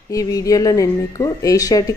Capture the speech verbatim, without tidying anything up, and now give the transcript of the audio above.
ఈ వీడియోలో నేను మీకు ఏషియాటిక్.